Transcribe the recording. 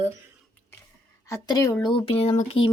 അത്രയേ ഉള്ളൂ. പിന്നെ നമുക്ക് ഈ